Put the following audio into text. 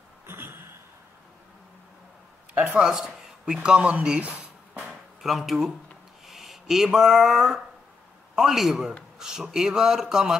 At first we come on this from 2, A bar, only A bar. So A bar common.